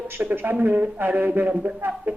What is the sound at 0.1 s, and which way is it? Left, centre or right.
A man's voice, right.